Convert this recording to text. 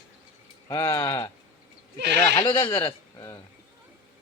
हा, तिथे जरा हलव द्या जरा. हा.